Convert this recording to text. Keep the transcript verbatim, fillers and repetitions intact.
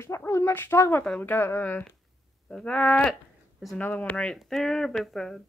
There's not really much to talk about that. We got uh, that. There's another one right there with the